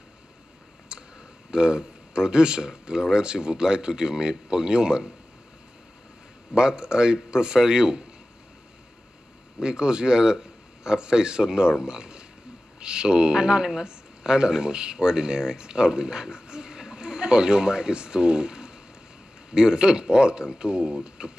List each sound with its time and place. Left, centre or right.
0.9 s clicking: right
1.5 s speech: right
6.5 s speech: right
9.6 s speech: right